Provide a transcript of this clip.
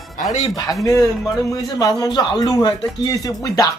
আরে ভাগ্নে, মানে মুই এসে মাছ মাংস আলু হয়, তা কি হয়েছে? মুই।